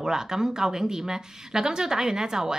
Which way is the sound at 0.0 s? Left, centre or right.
Centre.